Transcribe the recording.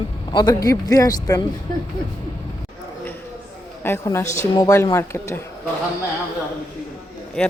ওদের গিফট দিয়ে আসতেন। এখন আসছি মোবাইল মার্কেটে। এর।